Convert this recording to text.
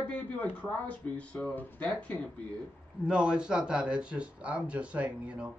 Baby like Crosby, so that can't be it. No, it's not that. It's just, I'm just saying, you know.